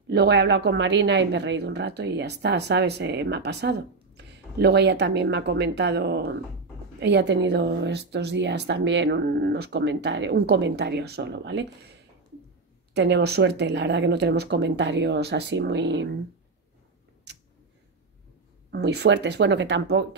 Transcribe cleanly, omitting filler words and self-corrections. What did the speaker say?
Luego he hablado con Marina y me he reído un rato y ya está, ¿sabes? Me ha pasado. Luego ella también me ha comentado, ella ha tenido estos días también unos comentarios, un comentario solo, ¿vale? Tenemos suerte, la verdad que no tenemos comentarios así muy, muy fuertes. Bueno, que tampoco,